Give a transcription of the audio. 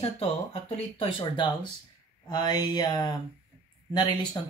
Na to, actually Toys or Dolls, ay na-release noong